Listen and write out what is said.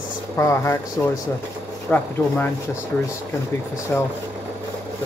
Power Hacksaw is a Rapidor Manchester is going to be for sale.